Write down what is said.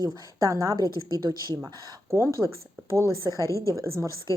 Та набряків під очима. Комплекс полісахаридів з морських.